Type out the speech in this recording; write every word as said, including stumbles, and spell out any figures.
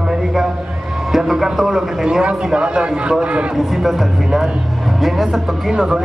América y a tocar todo lo que teníamos, y la banda brincó desde el principio hasta el final. Y en este toquín nos